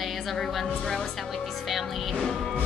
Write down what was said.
Days, we always have like these family.